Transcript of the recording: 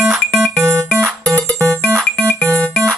(no speech)